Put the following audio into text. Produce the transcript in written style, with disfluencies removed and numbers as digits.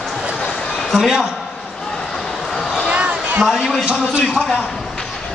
怎么样？哪一位穿的最快啊？